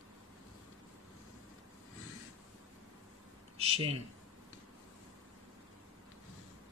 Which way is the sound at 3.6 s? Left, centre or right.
Centre.